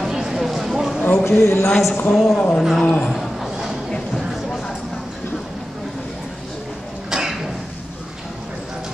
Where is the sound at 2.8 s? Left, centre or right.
Left.